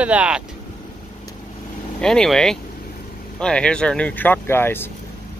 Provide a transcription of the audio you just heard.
That. Anyway, oh yeah, here's our new truck, guys.